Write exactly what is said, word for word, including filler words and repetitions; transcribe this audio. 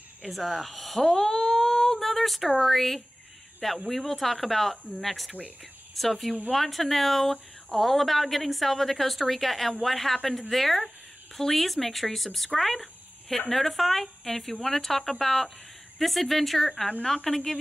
Is a whole nother story that we will talk about next week. So if you want to know all about getting Selva to Costa Rica and what happened there, please make sure you subscribe, hit notify, and if you want to talk about this adventure, I'm not gonna give